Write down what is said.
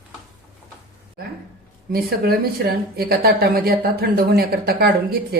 मी सगळं मिश्रण एका ताटामध्ये आता थंड होण्याकरता काढून घेतले.